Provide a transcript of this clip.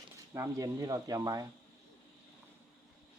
น้ำเย็นที่เราเตรียมไว้